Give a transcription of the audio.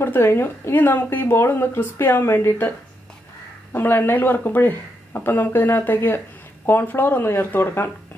കൊടുത്തു കഴിഞ്ഞു. ഇനി നമുക്ക് ഈ ബോളൊന്ന് ക്രിസ്പി ആവാൻ വേണ്ടിയിട്ട് നമ്മൾ എണ്ണയിൽ വറുക്കുമ്പോഴേ അപ്പം നമുക്കിതിനകത്തേക്ക് കോൺഫ്ലവർ ഒന്ന് ചേർത്ത് കൊടുക്കാം.